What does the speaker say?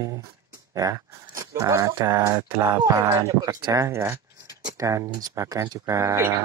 Ya, ada 8 pekerja ya, dan sebagian juga.